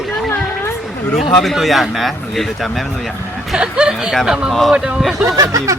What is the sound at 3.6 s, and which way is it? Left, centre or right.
Speech, centre.